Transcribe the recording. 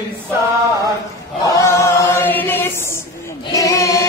Heilis.